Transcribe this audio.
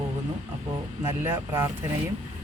പോകുന്നു. അപ്പോൾ നല്ല പ്രാർത്ഥനയും.